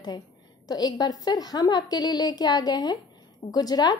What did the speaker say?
है। तो एक बार फिर हम आपके लिए लेके आ गए हैं गुजरात।